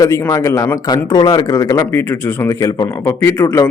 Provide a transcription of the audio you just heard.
அதிகமாக இல்லாமல் கண்ட்ரோலாக இருக்கிறதுக்கெல்லாம் பீட்ரூட் ஜூஸ் வந்து ஹெல்ப் பண்ணும். அப்போ பீட்ரூட்டில் வந்து